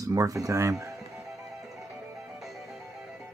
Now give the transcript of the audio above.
It's morphin' time.